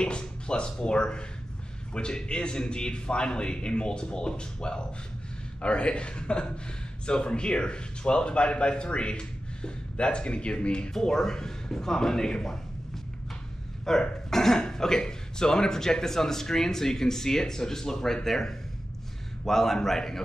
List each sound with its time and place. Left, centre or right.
0.0 s speech: left
10.9 s speech: centre
13.9 s speech: centre